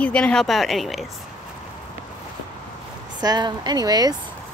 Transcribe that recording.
He's gonna help out anyways. So anyways,